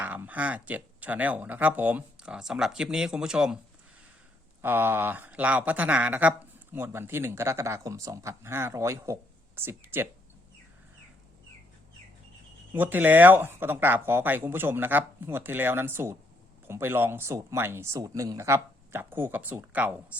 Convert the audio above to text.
357 Channel นะครับผมก็สำหรับคลิปนี้คุณผู้ชม ลาวพัฒนานะครับงวดวันที่ 1 กรกฎาคม 2567 งวดที่แล้วก็ต้องกราบขออภัยคุณผู้ชมนะครับ งวดที่แล้วนั้นสูตร ผมไปลองสูตรใหม่สูตรหนึ่งนะครับ จับคู่กับสูตรเก่า